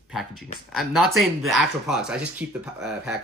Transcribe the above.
Packaging. I'm not saying the actual products. I just keep the packaging.